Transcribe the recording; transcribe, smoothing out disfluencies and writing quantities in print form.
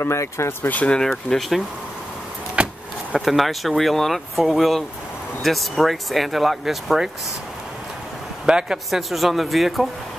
Automatic transmission and air conditioning. Got the nicer wheel on it, four-wheel disc brakes, anti-lock disc brakes. Backup sensors on the vehicle.